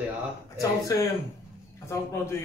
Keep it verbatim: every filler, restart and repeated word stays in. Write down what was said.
They are. I doubt, um, I doubt Rodrigo.